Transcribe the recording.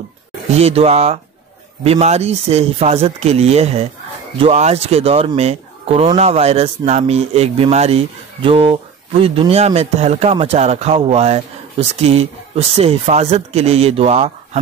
ये दुआ बीमारी से हिफाजत के लिए है, जो आज के दौर में कोरोना वायरस नामी एक बीमारी जो पूरी दुनिया में तहलका मचा रखा हुआ है, उससे हिफाजत के लिए ये दुआ।